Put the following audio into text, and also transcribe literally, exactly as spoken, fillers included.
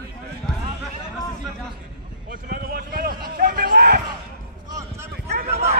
Watch the middle, watch the middle. Kevin left! Kevin left!